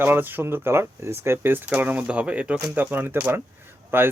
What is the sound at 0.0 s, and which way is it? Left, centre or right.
Speech, right.